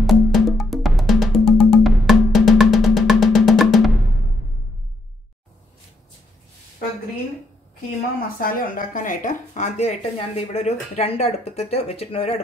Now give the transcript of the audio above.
ഇപ്പോൾ ഗ്രീൻ കീമ മസാല ഉണ്ടാക്കാനായിട്ട് ആദ്യമായിട്ട് ഞാൻ ഇവിടെ ഒരു രണ്ട് അടുപ്പത്തിട്ട് വെച്ചിട്ടുണ്ട്. ഒരു